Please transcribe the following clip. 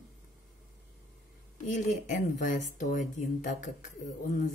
Или NV101, так как он